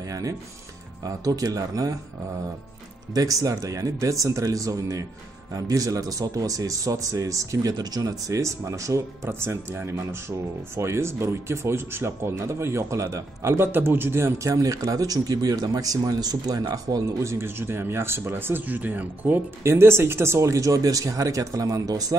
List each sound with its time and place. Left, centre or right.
1.0 s speech: right
3.4 s speech: right
7.7 s speech: right
9.3 s speech: right
10.8 s speech: right
17.2 s speech: right
19.6 s speech: right